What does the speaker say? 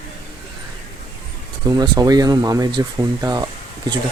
তো তোমরা সবাই জানো মামের যে ফোনটা কিছুটা।